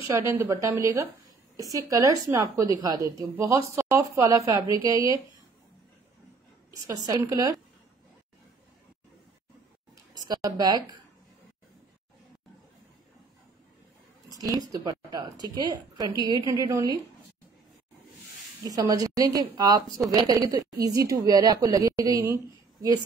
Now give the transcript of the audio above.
Shirt and दुपट्टा मिलेगा। इसके colours मैं आपको दिखा देती हूँ। बहुत सॉफ्ट वाला फैब्रिक है ये। इसका सेकंड कलर, इसका बैक, स्लीव्स, दुपट्टा, ठीक है। 2800 ओनली। ये समझ लें कि आप इसको वेयर करेंगे तो easy to where है, आपको लगेगा ही नहीं। ये।